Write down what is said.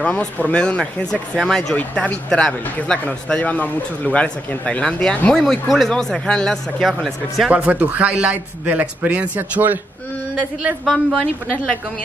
Vamos por medio de una agencia que se llama Yoitavi Travel, que es la que nos está llevando a muchos lugares aquí en Tailandia. Muy, muy cool, les vamos a dejar enlaces aquí abajo en la descripción. ¿Cuál fue tu highlight de la experiencia, Chul? Decirles bon bon y ponerle la comida.